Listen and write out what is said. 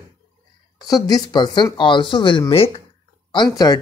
So this person also will make uncertain.